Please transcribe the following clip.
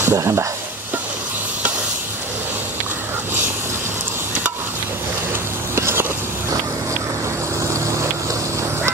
Dah nambah.